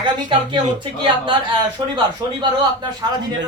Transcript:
আগামীকালকে হচ্ছে কি আপনার শনিবারও আপনার সারাদিন।